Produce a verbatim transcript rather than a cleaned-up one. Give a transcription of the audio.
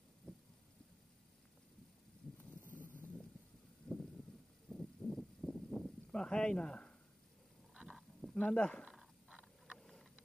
まあ早いな。なんだ。